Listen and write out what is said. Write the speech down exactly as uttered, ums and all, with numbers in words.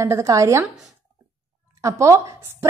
കാര്യം. അപ്പോ.